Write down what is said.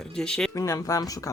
10. Przypominam wam, szukam.